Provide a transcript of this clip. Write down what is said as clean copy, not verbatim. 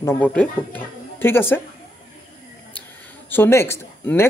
নম্বৰটোৱে শুদ্ধ। ঠিক আছে। চ' নেক্সট।